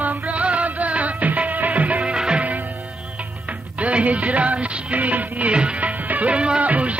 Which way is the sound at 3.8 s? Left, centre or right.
Right.